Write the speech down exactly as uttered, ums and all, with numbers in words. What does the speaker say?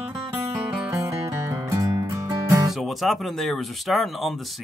So what's happening there is we're starting on the C.